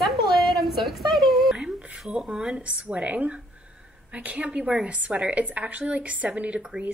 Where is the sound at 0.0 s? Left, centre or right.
Centre.